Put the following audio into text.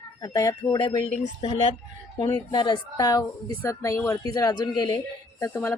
आता या थोड्या बिल्डिंग्स झाल्यात म्हणून इथला रस्ता दिसत नाही. वरती जर अजून गेले तर तुम्हाला.